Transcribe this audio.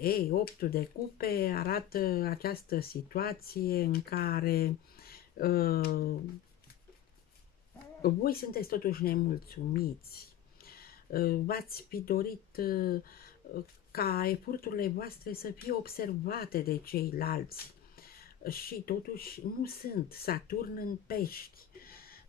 Ei, 8 de cupe arată această situație în care voi sunteți totuși nemulțumiți. V-ați fi dorit ca eforturile voastre să fie observate de ceilalți și totuși nu sunt. Saturn în Pești.